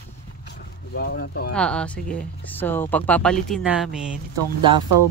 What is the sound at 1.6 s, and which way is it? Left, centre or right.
Speech, centre.